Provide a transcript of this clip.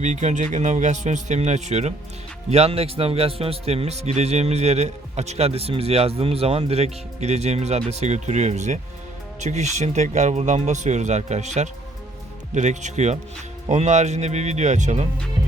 İlk öncelikle navigasyon sistemini açıyorum. Yandex navigasyon sistemimiz, gideceğimiz yeri açık adresimizi yazdığımız zaman direkt gideceğimiz adrese götürüyor bizi. Çıkış için tekrar buradan basıyoruz arkadaşlar. Direkt çıkıyor. Onun haricinde bir video açalım.